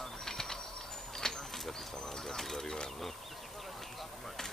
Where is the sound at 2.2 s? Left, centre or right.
Centre.